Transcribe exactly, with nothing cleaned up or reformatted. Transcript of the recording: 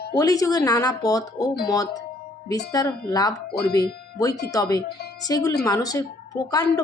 কলিযুগে নানা পথ ও মত বিস্তার লাভ করবে বৈকি, তবে সেগুলি মানুষের প্রকাণ্ড।